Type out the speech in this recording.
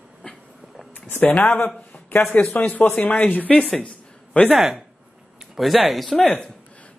Esperava que as questões fossem mais difíceis? Pois é, isso mesmo.